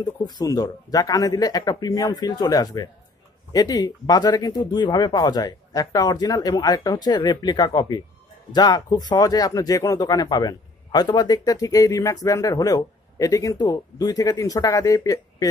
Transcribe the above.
কিন্তু খুব সুন্দর, যা কানে দিলে একটা প্রিমিয়াম ফিল চলে আসবে। এটি বাজারে কিন্তু দুই ভাবে পাওয়া যায়, একটা অরিজিনাল এবং আরেকটা হচ্ছে রেপ্লিকা কপি, যা খুব সহজে আপনি যে কোনো দোকানে পাবেন। হয়তোবা দেখতে ঠিক এই রিম্যাক্স ব্র্যান্ডের হলেও এটি কিন্তু 200 থেকে 300 টাকা দিয়ে পেয়ে।